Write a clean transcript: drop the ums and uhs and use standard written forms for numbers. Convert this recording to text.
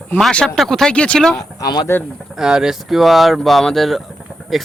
মা সাপটা কোথায় গিয়েছিল? আমাদের রেস্কিউয়ার বা আমাদের।